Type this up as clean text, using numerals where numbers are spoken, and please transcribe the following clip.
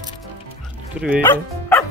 둘이 왜 이래?